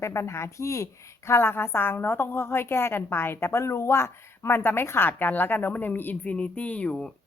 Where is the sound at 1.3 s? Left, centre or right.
Left.